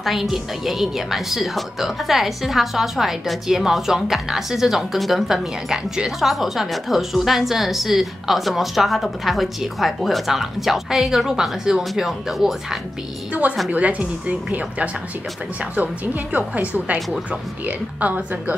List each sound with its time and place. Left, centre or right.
0.0 s a woman's voice: centre
13.3 s a woman's voice: right